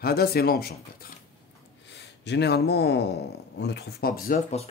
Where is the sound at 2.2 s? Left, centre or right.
Left.